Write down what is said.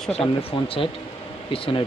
সামনের front side, পিছনের।